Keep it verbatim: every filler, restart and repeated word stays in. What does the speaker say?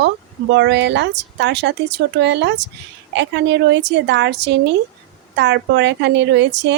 বড় এলাচ, তার সাথে ছোট এলাচ, এখানে রয়েছে দারচিনি, তারপর এখানে রয়েছে।